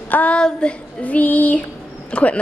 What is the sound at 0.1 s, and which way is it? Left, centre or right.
Child singing, centre.